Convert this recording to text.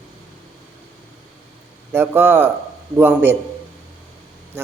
แล้วก็ดวงเบ็ด